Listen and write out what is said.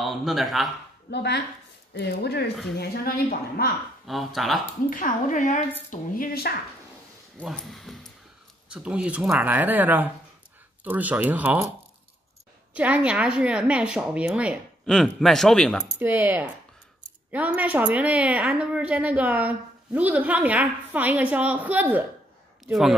弄点啥？老板，我这是今天想找你帮点忙。啊，咋了？你看我这点东西是啥？哇，这东西从哪儿来的呀？这都是小银行。这俺家是卖烧饼的。嗯，卖烧饼的。对，然后卖烧饼的，俺都是在那个炉子旁边放一个小盒子，放个。